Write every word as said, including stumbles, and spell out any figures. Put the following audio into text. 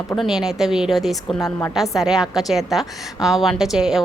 అప్పుడు నేనైతే వీడియో తీసుకున్నాను అనమాట. సరే అక్క చేత వంట చే.